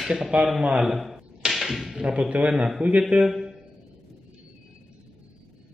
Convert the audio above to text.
Και θα πάρουμε άλλα. Από το ένα ακούγεται.